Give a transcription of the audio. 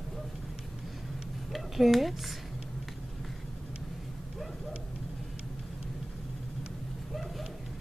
3.